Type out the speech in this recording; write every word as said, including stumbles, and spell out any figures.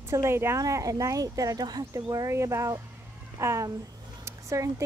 to lay down at at night, that I don't have to worry about, um, certain things.